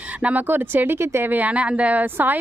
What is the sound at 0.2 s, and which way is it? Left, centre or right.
Speech, right.